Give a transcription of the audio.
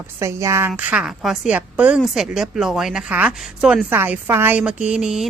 สายยางค่ะ พอเสียบปึ้งเสร็จเรียบร้อยนะคะ ส่วนสายไฟเมื่อกี้นี้